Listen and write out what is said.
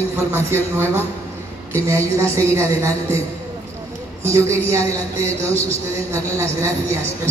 Información nueva que me ayuda a seguir adelante. Y yo quería, delante de todos ustedes, darle las gracias.